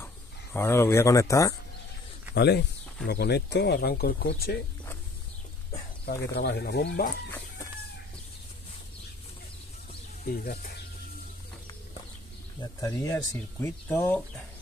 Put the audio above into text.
Ahora lo voy a conectar, ¿vale? Lo conecto, arranco el coche para que trabaje la bomba y ya está. Ya estaría el circuito.